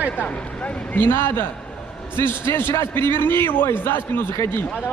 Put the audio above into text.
Не надо. В следующий раз переверни его и за спину заходи.